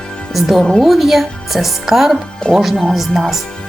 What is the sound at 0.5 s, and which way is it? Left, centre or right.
Speech, centre.